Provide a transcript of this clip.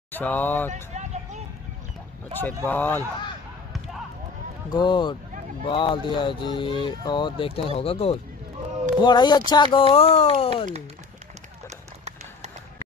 Shot, अच्छे ball, good ball दिया है जी, और देखते हैं होगा गोल। बड़ा ही अच्छा गोल।